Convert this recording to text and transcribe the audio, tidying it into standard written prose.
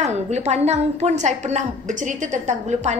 Gula pandan pun saya pernah bercerita tentang gula pandan.